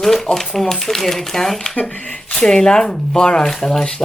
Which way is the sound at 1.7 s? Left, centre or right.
Left.